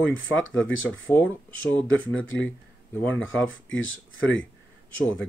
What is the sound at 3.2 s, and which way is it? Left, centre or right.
Speech, left.